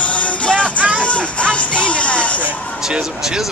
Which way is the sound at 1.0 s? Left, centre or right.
Left.